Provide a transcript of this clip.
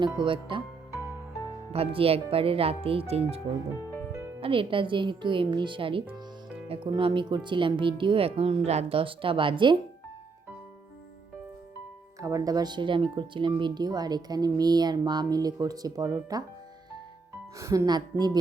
খুব একটা, ভাবছি একবারে রাতেই চেঞ্জ করব। আর এটা যেহেতু এমনি শাড়ি, এখনও আমি করছিলাম ভিডিও। এখন রাত 10টা বাজে, খাবার দাবার সেরে আমি করছিলাম ভিডিও। আর এখানে মেয়ে আর মা মিলে করছে পরোটা, নাতনি।